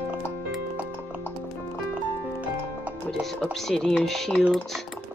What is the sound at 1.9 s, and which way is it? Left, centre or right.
Music, centre.